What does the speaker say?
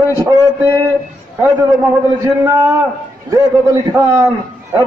সভাপতি কাজী মোহাম্মদ আলী জিন্নাহ, লিয়াকত আলী খান।